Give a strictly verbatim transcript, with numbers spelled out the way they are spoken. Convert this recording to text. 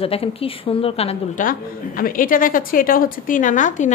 দেখেন কি সুন্দর কানের দুলটা। আমি এটা দেখাচ্ছি, এটা হচ্ছে তিন আনা, তিন।